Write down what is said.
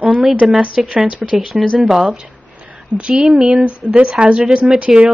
Only domestic transportation is involved. G means this hazardous material